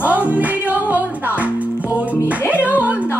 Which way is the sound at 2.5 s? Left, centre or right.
Right.